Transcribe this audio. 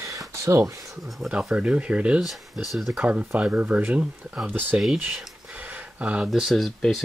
So without further ado, here it is. This is the carbon fiber version of the Sage. This is basically